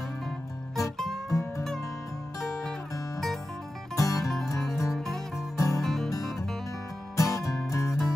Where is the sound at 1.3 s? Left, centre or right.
Left.